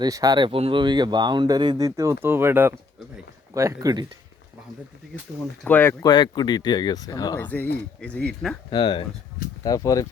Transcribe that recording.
এই 15.5 বিঘে বাউন্ডারি দিতেও তো বেটার কয়েক কোটি, কয়েক কয়েক কোটি টাকা গেছে। এই যে ইট না? হ্যাঁ, তারপরে।